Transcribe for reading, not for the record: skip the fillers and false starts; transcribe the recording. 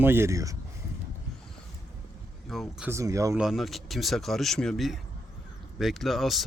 Geliyor. Ya kızım, yavrularına kimse karışmıyor. Bir bekle az.